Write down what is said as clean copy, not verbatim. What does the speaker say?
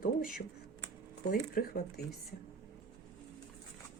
Того, щоб клей прихватився.